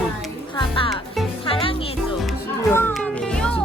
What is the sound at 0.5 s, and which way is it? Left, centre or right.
Music, centre.